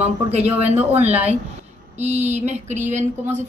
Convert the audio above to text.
Porque yo vendo online y me escriben como si